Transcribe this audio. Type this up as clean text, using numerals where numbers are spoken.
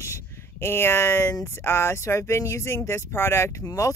And so I've been using this product multiple